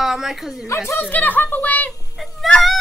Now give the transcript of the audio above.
My cousin. My toe's gonna hop away. No!